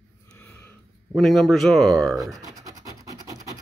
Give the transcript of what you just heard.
Winning numbers are